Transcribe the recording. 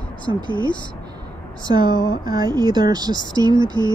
Some peas. So I either just steam the peas.